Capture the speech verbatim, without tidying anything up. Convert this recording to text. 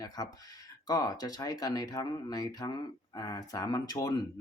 นะครับ ก็จะใช้กันในทั้งในทั้งสามัญชน